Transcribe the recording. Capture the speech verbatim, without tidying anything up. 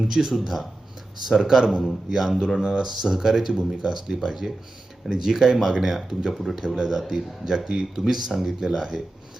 तुमचीसुद्धा सरकार म्हणून या आंदोलनाला सहकार्याची भूमिका असली पाहिजे आणि जी काही मागण्या तुमच्यापुढे ठेवल्या जातील, ज्या की तुम्हीच सांगितलेलं आहे.